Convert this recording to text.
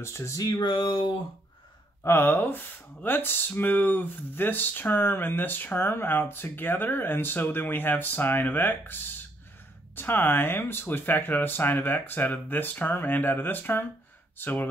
To 0 of, let's move this term and this term out together, and so then we have sine of x times, we factored out a sine of x out of this term and out of this term, so we're